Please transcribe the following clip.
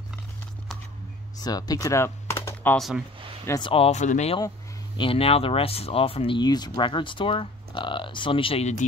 So picked it up. Awesome. That's all for the mail. And now the rest is all from the used record store. So let me show you the